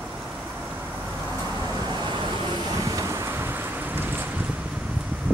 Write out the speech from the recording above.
(no speech)